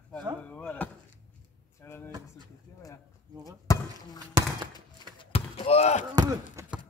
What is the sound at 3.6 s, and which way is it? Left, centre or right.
Basketball bounce, centre.